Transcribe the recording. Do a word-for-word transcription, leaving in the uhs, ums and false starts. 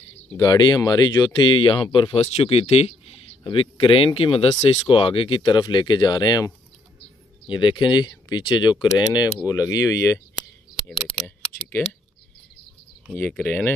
गाड़ी हमारी जो थी यहाँ पर फंस चुकी थी, अभी क्रेन की मदद से इसको आगे की तरफ लेके जा रहे हैं हम। ये देखें जी, पीछे जो क्रेन है वो लगी हुई है, ये देखें, ठीक है, ये क्रेन है।